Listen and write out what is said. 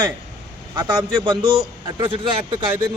आता आमचे बंधू ॲट्रॉसिटीचा ॲक्ट कायदे.